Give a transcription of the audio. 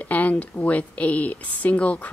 End with a single